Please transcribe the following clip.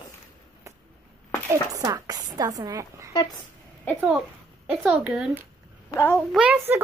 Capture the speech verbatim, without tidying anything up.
It sucks, doesn't it? It's it's all it's all good. Oh, where's the